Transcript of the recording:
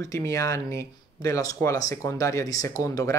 Ultimi anni della scuola secondaria di secondo grado.